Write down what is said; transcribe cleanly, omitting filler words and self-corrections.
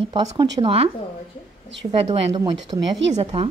Posso continuar? Pode. Se estiver doendo muito, tu me avisa, tá?